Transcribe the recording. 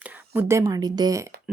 ಮುದ್ದೆ ಮಾಡಿದ್ದೆ.